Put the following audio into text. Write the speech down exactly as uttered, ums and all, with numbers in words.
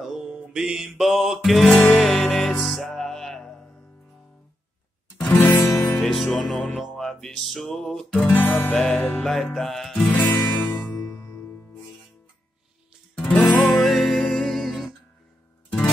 Un bimbo che ne sa che suo nonno ha vissuto una bella età. Noi.